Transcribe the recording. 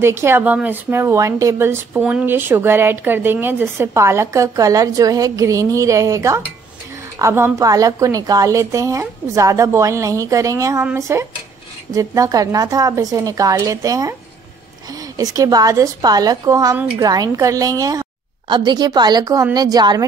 देखिए अब हम इसमें 1 टेबलस्पून ये शुगर ऐड कर देंगे, जिससे पालक का कलर जो है ग्रीन ही रहेगा। अब हम पालक को निकाल लेते हैं, ज़्यादा बॉईल नहीं करेंगे हम इसे, जितना करना था। अब इसे निकाल लेते हैं। इसके बाद इस पालक को हम ग्राइंड कर लेंगे। अब देखिए पालक को हमने जार में